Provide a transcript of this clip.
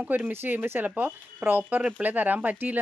നമുക്ക് ഒരുമിച്ച് ചെയ്യുമ്പോൾ ചിലപ്പോൾ പ്രോപ്പർ റിപ്ലൈ തരാൻ പറ്റിയില്ല.